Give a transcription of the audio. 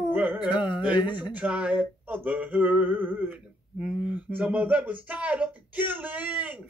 They were so tired of the herd. Some of them was tired of the killing.